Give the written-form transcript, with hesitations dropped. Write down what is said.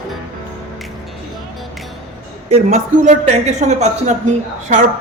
এর মাস্কিউলার ট্যাঙ্কের সঙ্গে পাচ্ছেন আপনি শার্প।